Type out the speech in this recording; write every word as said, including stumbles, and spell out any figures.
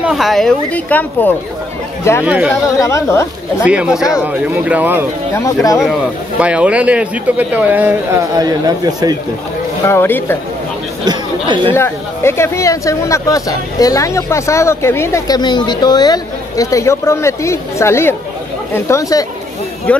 A Eudy Campo. Ya hemos estado grabando, ¿eh? El sí, hemos pasado. Grabado, ya hemos grabado. Ya hemos grabado. Ya hemos grabado. Vaya, ahora necesito que te vayas a, a llenar de aceite. Ahorita. La, es que fíjense en una cosa. El año pasado que vine, que me invitó él, este, yo prometí salir. Entonces, yo